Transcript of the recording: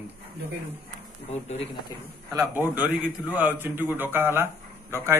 ବହୁତ ଡରିକିନା ଥିଲୁ। ହେଲା, ବହୁତ ଡରିକି ଥିଲୁ। ଆଉ ଚିଣ୍ଟୁକୁ ଡକା ହେଲା, ଡକା।